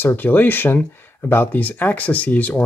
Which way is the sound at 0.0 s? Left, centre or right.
Left.